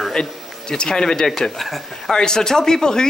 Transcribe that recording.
It's kind of addictive. All right, so tell people who